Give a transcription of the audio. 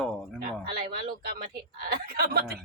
แม่นบ่ อะไรวะโลกกรรมเทกรรมเท